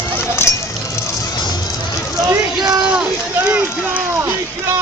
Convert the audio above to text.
Wichra! Wichra!